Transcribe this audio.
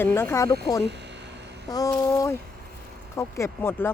ห็นนะคะทุกคน โอ้ย เขาเก็บหมดแล้ว